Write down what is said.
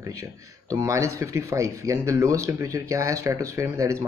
Temperature. तो -55 यानी the lowest temperature क्या है स्ट्रेटोस्फीयर में, that is.